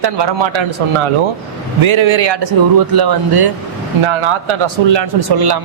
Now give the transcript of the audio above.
வரமாட்டான்னு சொன்னாலும் வேற வேற யார்ட்ட சரி உருவத்தில் வந்து நான் தான் ரசூல்லான்னு சொல்லி சொல்லலாமா?